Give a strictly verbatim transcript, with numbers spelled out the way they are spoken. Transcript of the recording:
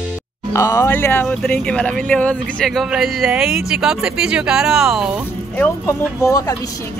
Olha o drink maravilhoso que chegou pra gente. Qual que você pediu, Carol? Eu, como boa cabichinha que